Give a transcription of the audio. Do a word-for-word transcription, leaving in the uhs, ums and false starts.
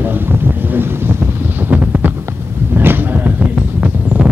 Näin.